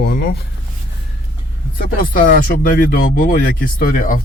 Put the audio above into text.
Ну, це просто, щоб на відео було, як історія.